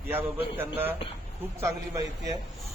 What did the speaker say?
याबाबत त्यांना खूप चांगली माहिती आहे.